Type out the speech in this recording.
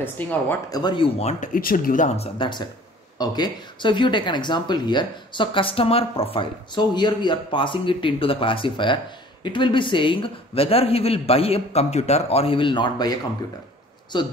Testing or whatever you want, it should give the answer. That's it. Okay, so if you take an example here, so customer profile. So here we are passing it into the classifier. It will be saying whether he will buy a computer or he will not buy a computer. So